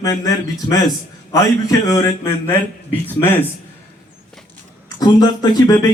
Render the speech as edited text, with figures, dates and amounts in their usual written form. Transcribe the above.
Öğretmenler bitmez. Aybüke öğretmenler bitmez. Kundaktaki bebek.